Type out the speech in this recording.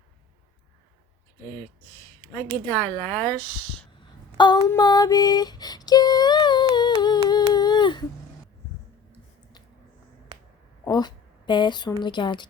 Ve giderler. Alma bir gel. Oh be, sonunda geldik.